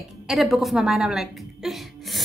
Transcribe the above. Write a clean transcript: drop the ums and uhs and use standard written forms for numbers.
At the back of my mind, I'm like, eh.